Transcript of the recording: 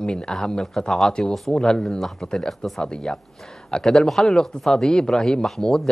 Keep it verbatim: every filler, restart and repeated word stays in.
من أهم القطاعات وصولا للنهضة الاقتصادية. أكد المحلل الاقتصادي إبراهيم محمود.